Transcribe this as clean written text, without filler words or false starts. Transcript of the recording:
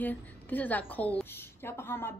This is that cold. Y'all behind my